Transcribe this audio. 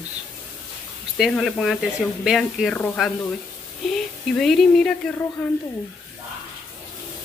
Ustedes no le pongan atención. Vean qué rojando, ve. Y ve, mira qué rojando.